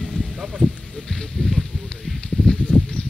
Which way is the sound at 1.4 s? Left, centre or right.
Left.